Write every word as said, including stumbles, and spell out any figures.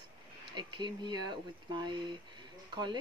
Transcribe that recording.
I came here with my colleague.